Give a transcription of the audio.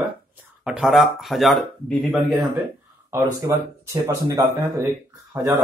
18,000 बीवी बन गया यहाँ पे। और उसके बाद 6% निकालते हैं तो 1,000।